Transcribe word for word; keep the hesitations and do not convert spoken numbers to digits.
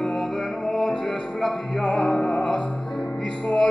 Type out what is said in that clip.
De noches plateadas y soy.